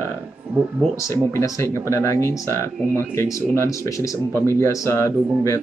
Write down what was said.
Bubo sa imong pinasahi nga panalangin sa akong mga kaigsuonan, especially sa akong pamilya sa Dugong.